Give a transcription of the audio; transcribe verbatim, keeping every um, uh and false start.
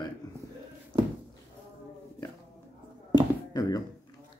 Right. Yeah. Here we go.